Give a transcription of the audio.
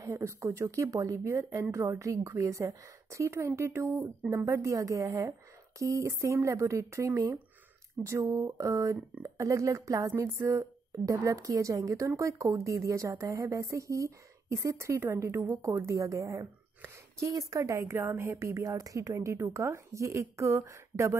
है उसको, जो कि बोलिवियर एंड रॉड्रिगुएज है। 322 नंबर दिया गया है कि सेम लेबोरेटरी में जो अलग अलग प्लाज्मिड्स डेवलप किए जाएंगे तो उनको एक कोड दे दिया जाता है, वैसे ही इसे 322 वो कोड दिया गया है। ये इसका डायग्राम है PBR 322 का। ये एक डबल